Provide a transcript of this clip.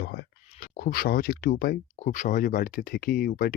হয়। খুব সহজ একটি উপায়, খুব সহজে বাড়িতে থেকেই এই উপায়টি।